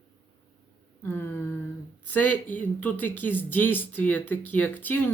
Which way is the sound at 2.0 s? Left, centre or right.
Centre.